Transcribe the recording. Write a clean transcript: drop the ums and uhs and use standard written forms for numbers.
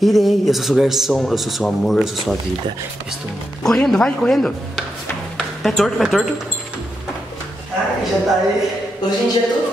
Irei, eu sou seu garçom, eu sou seu amor, eu sou sua vida. Eu estou correndo, vai, correndo. Pé torto, pé torto. Ai, já tá aí. Hoje em dia todo